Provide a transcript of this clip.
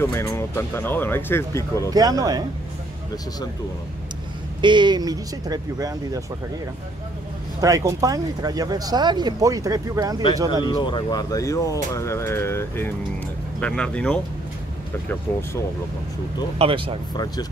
O meno un 89, non è che sei piccolo. Che anno è? Del 61. E mi dice i tre più grandi della sua carriera? Tra i compagni, tra gli avversari e poi i tre più grandi del giornalismo. Allora, guarda, io Bernardino, perché ho corso, l'ho conosciuto. Avversario. Francesco.